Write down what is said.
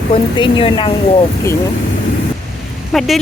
Continue ng walking. Madilim.